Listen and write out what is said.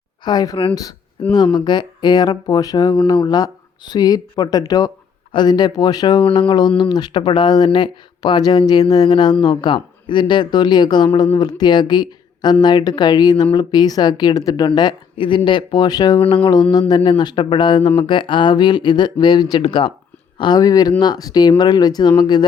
Hi friends, ഇന്ന് നമുക്ക് ഏറെ പോഷകഗുണമുള്ള സ്വീറ്റ് പൊട്ടറ്റോ അതിന്റെ പോഷകഗുണങ്ങളൊന്നും നഷ്ടപ്പെടാതെ തന്നെ പാചകം ചെയ്യുന്നത് എങ്ങനെയാണെന്ന് നോക്കാം. ഇതിന്റെ തൊലിയൊക്കെ നമ്മളൊന്ന് വൃത്തിയാക്കി നന്നായിട്ട് കഴുകി നമ്മൾ പീസാക്കി എടുത്തിട്ടുണ്ട്. ഇതിന്റെ പോഷകഗുണങ്ങളൊന്നും തന്നെ നഷ്ടപ്പെടാതെ നമുക്ക് ആവിയിൽ ഇത് വേവിച്ചെടുക്കാം. ആവി വരുന്ന സ്റ്റീമറിൽ വെച്ച് നമുക്കിത്.